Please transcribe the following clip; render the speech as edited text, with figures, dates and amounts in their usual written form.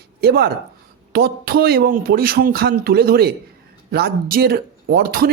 এবার তথ্য এবং পরিসংখ্যান তুলে ধরে রাজ্যের অর্থনীতি।